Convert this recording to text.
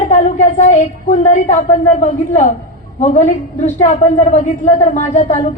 तालुक्याचा एकंदरीत आपण जर बघितलं, भौगोलिक दृष्ट्या आपण जर बघितलं तर माझ्या तालुक्यात.